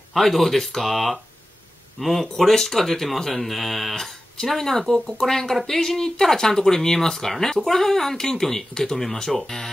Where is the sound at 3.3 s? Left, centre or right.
Centre.